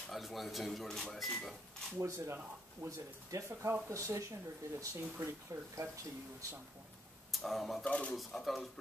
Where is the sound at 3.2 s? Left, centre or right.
Right.